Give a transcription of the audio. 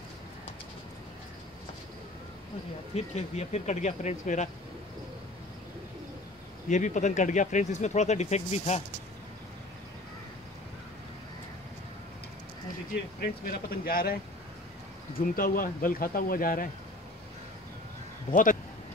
अरे यार फिर खींच दिया, फिर कट गया फ्रेंड्स मेरा, ये भी पतंग कट गया फ्रेंड्स। इसमें थोड़ा सा डिफेक्ट भी था। वो देखिए फ्रेंड्स मेरा पतंग जा रहा है, झूमता हुआ बल खाता हुआ जा रहा है। बहुत।